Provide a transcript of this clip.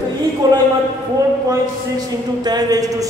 E કોલાઈમાં 4.6 into 10 raise to.